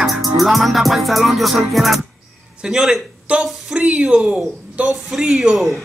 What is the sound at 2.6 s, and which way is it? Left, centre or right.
Speech, centre.